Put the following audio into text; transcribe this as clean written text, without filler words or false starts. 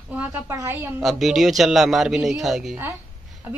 वहाँ का पढ़ाई हम अब वीडियो चल रहा है, मार भी नहीं खाएगी। अभी।